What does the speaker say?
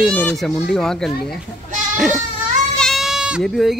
मेरे से मुंडी वहाँ कर लिए। ये भी होएगी।